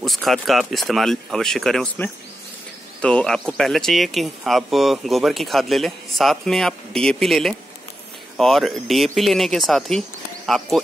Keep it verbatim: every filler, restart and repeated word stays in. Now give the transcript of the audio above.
उस खाद का आप इस्तेमाल अवश्य करें उसमें। तो आपको पहले चाहिए कि आप गोबर की खाद ले लें, साथ में आप D A P ले लें और D A P लेने के साथ ही आपको।